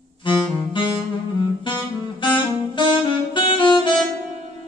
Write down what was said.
(no speech)